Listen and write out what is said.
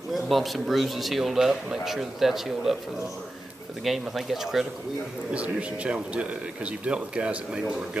bumps and bruises healed up, make sure that that's healed up for the game. I think that's critical. It's an interesting challenge because you've dealt with guys that may want to